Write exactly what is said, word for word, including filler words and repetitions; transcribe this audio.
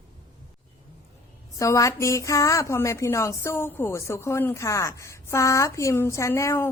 สวัสดีค่ะพ่อแม่พี่น้องสู่ขู่สุคนค่ะ ฟ้าพิมพ์ชาแนล